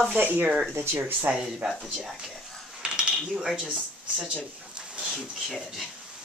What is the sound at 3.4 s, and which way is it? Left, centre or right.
Speech, centre.